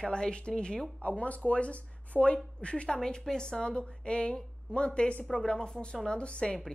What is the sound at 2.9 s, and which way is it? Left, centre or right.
Speech, centre.